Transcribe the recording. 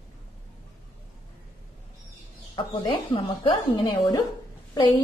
അപ്പോൾ നമുക്ക് ഇങ്ങനെ ഒരു പ്ലെയിൻ